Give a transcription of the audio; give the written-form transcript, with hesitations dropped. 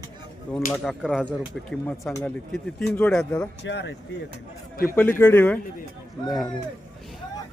2,11,000 रुपये किंमत सांगाली. किती, तीन जोड्या आहेत दादा? चार आहेत, ते एक आहे. ती पलीकडे होय. बरं.